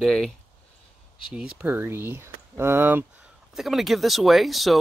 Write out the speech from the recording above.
Day. She's purty. I think I'm going to give this away, so